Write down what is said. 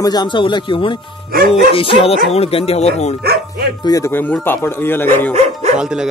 मजा आमसा बोला क्यों हुण वो एसी हवा खाउन, गंदी हवा खाउन। तो ये देखो ये मूड पापड़ ये लगा रही हूँ, हालत लगा।